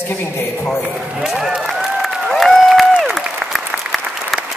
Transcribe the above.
Thanksgiving Day Parade.